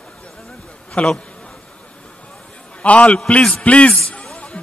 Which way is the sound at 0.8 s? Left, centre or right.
Left.